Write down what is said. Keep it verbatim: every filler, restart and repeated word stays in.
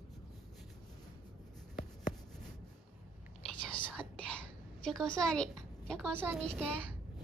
じゃあ座って。じゃあお座り。じゃあお座りして。